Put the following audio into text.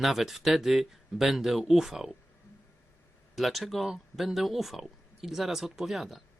Nawet wtedy będę ufał. Dlaczego będę ufał? I zaraz odpowiada.